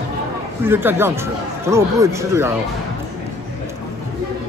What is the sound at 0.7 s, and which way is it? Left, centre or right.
Speech, centre.